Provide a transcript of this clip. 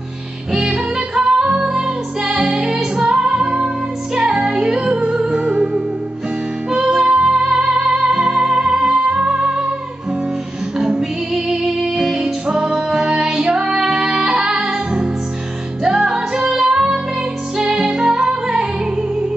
Even the coldest days won't scare you away. I reach for your hands. Don't you let me slip away.